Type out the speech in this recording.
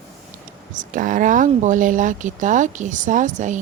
Sekarang bolehlah kita kisar.